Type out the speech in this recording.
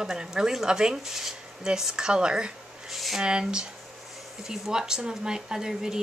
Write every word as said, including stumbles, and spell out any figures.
And I'm really loving this color. And if you've watched some of my other videos,